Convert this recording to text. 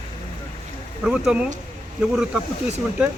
ప్రభుత్వము ఎవరు తప్పు చేసి ఉంటే.